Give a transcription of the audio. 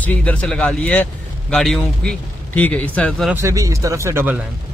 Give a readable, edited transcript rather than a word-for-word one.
इधर से लगा ली है गाड़ियों की, ठीक है, इस तरफ से भी, इस तरफ से डबल लाइन।